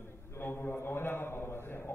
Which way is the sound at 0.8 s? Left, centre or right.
Left.